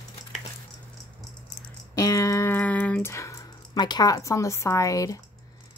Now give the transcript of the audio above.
And my cat's on the side.